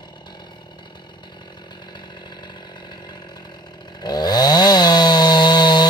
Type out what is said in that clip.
(no speech)